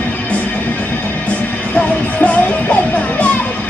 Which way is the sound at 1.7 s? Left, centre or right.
Left.